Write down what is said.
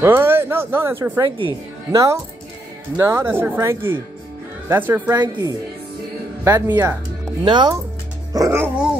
All right, no, no, that's for Frankie. No, no, that's for Frankie. That's for Frankie. Bad Mia. No.